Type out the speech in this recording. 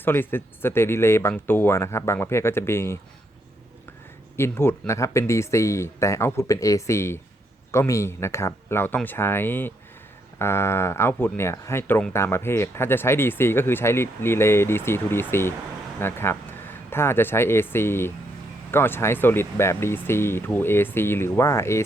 Solid State Relay บางตัวนะครับ บางประเภทก็จะมี Input นะครับเป็น DC แต่ Output เป็น AC ก็มีนะครับ เราต้องใช้ Output เนี่ยให้ตรงตามประเภท ถ้าจะใช้ DC ก็คือใช้ Relay DC to DC นะครับ ถ้าจะใช้ AC ก็ใช้ Solid แบบ DC to AC หรือว่า